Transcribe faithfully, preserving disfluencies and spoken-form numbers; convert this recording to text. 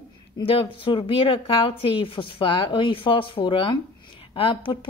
да абсорбира калция и, фосфа, и фосфора.